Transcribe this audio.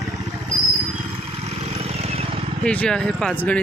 हे जे आहे पाचगणी.